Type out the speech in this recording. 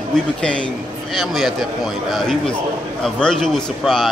We became family at that point. Virgil was surprised.